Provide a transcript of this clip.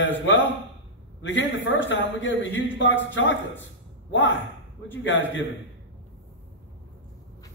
Well, when he came the first time, we gave him a huge box of chocolates. Why? What'd you guys give him?